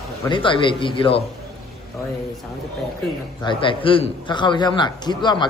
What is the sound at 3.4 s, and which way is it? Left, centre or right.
A man's voice, centre.